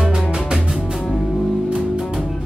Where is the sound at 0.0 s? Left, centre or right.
Right.